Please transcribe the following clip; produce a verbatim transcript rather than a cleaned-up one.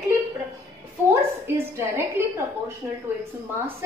Force is directly proportional to its mass.